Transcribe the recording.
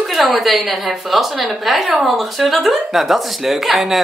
Zoeken zo meteen en hem verrassen en de prijs overhandigen. Zullen we dat doen? Nou, dat is leuk. Ja. En